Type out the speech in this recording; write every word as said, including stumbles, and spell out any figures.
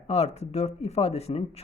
artı dört ifadesinin